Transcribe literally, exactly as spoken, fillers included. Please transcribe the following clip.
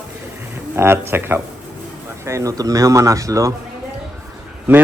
আচ্ছা খাও। বাসায় নতুন মেহমান আসলো।